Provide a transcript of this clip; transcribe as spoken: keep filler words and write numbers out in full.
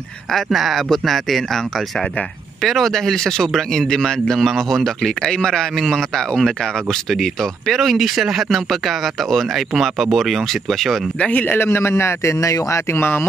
At naaabot natin ang kalsada. Pero dahil sa sobrang in-demand ng mga Honda Click ay maraming mga taong nagkakagusto dito. Pero hindi sa lahat ng pagkakataon ay pumapabor yung sitwasyon. Dahil alam naman natin na yung ating mga